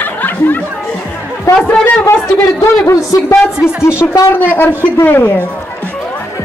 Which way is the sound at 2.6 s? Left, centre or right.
Left.